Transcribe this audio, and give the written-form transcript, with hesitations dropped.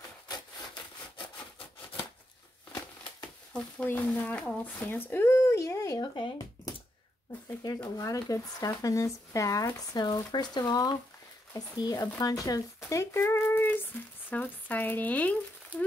Hopefully not all stamps. Ooh, yay, okay. Looks like there's a lot of good stuff in this bag. So first of all, I see a bunch of stickers. So exciting.